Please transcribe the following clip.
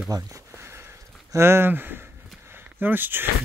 Like. The honest